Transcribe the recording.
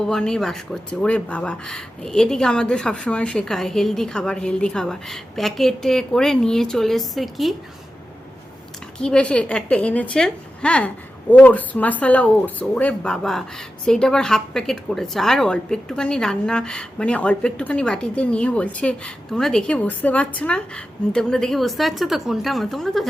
উপবনে বাস করছে। ওরে বাবা, এদিকে আমাদের সবসময় শেখায় হেলদি খাবার, হেলদি খাবার, প্যাকেটে করে নিয়ে চলে এসছে। কি কি বেশ একটা এনেছে, হ্যাঁ, ওটস, মশলা ওটস। ওরে বাবা, সেইটা আবার হাফ প্যাকেট করেছে। আর অল্প একটুখানি রান্না, মানে অল্প একটুখানি বাটিতে নিয়ে বলছে, তোমরা দেখে বুঝতে পারছো না, তোমরা দেখে বুঝতে পারছো তো কোনটা আমার, তোমরা তো।